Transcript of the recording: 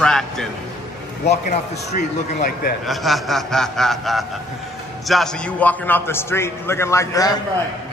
Cracked and walking off the street looking like that. Josh, are you walking off the street looking like that? Right.